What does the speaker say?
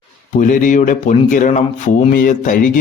പുലരിയുടെ പൊൻകിരണം ഭൂമിയെ തഴുകി.